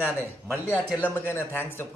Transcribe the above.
మళ్ళీ ఆ చెల్లెమ్మకైనా thanks.